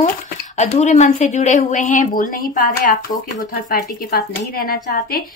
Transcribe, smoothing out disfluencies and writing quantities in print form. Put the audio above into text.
अधूरे मन से जुड़े हुए हैं, बोल नहीं पा रहे आपको कि वो थर्ड पार्टी के पास नहीं रहना चाहते।